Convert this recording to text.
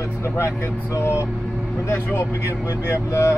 To the bracket, so when they show up again we'll be able to